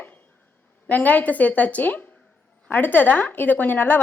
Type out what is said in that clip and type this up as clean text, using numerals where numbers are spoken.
வெங்காயத்தை சேர்த்தாச்சு. அடுத்ததாக இதை கொஞ்சம் நல்லா